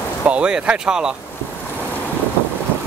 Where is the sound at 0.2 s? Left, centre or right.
Centre.